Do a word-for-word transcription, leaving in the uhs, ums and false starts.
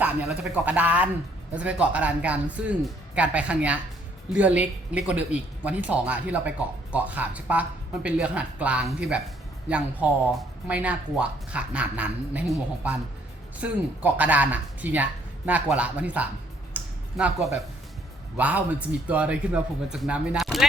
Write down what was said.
สามเนี่ยเราจะไปเกาะกระดาน เราจะไปเกาะกระดานกัน ซึ่งการไปครั้งเนี้ยเรือเล็กเล็กกว่าเดิมอีกวันที่สองอ่ะที่เราไปเกาะเกาะขามใช่ปะมันเป็นเรือขนาดกลางที่แบบยังพอไม่น่ากลัวขนาดนั้นในมุมมองของปัน ซึ่งเกาะกระดานอ่ะ ทีเนี้ยน่ากลัวละวันที่สาม น่ากลัวแบบ ว้าวมันจะมีตัวอะไรขึ้นมาผมมาจากน้ำไม่น่า